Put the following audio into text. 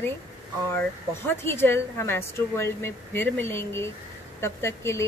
और बहुत ही जल्द हम एस्ट्रो वर्ल्ड में फिर मिलेंगे। तब तक के लिए।